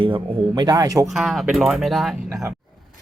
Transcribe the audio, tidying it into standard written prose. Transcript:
แบบโอ้โหไม่ได้โช้คค่าเป็นร้อยไม่ได้นะครับ